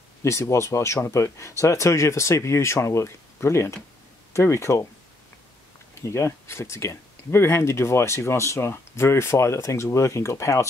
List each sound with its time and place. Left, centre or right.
0.2 s speech: left
6.0 s speech: left